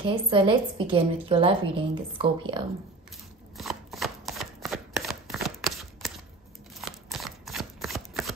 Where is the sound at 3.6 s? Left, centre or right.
Centre.